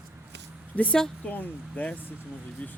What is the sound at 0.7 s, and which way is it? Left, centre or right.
Speech, left.